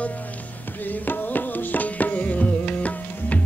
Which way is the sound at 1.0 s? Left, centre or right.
Left.